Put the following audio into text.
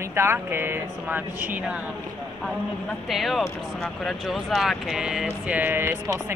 Che è insomma vicina a Nino Di Matteo, persona coraggiosa che si è esposta in